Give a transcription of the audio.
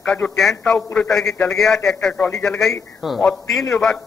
का जो टेंट था वो पूरे तरह से जल गया, ट्रैक्टर ट्रॉली जल गई और 3 युवक।